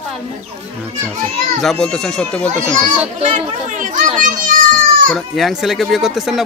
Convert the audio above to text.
আচ্ছা আচ্ছা, যা বলতেছেন সত্য বলতেছেন তো? কোনো ইয়াং ছেলেকে বিয়ে করতেছেন না?